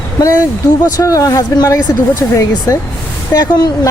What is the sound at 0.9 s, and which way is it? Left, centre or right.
Speech, left.